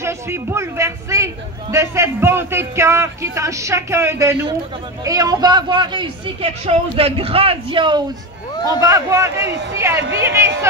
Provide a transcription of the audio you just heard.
Je suis bouleversée de cette bonté de cœur qui est en chacun de nous et on va avoir réussi quelque chose de grandiose. On va avoir réussi à virer ça.